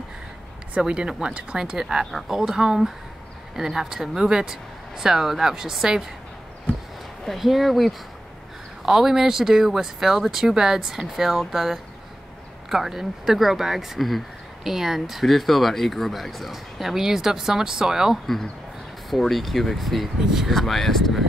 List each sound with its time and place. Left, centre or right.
0.7 s speech: right
2.0 s speech: centre
2.3 s speech: centre
7.2 s speech: centre
14.6 s speech: centre
18.2 s speech: centre